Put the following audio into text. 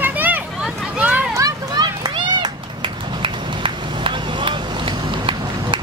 Come on, come on.